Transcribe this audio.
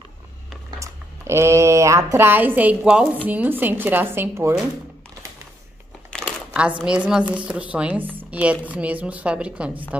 Atrás é igualzinho, sem tirar, sem pôr. As mesmas instruções e é dos mesmos fabricantes, tá?